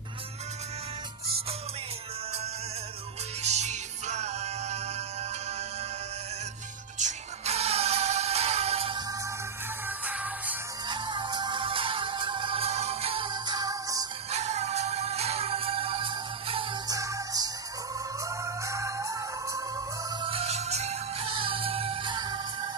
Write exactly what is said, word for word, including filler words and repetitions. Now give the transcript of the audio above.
The stormy night, away she flies. Dream.